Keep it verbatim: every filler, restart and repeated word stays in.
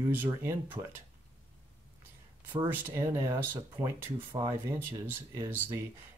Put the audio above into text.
User input. First N S of zero point two five inches is the